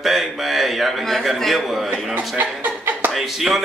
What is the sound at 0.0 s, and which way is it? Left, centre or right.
A man's voice, centre.